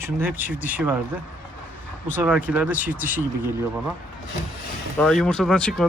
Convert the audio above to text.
Üçünde hep çift dişi verdi. Bu seferkiler de çift dişi gibi geliyor bana. Daha yumurtadan çıkmadı.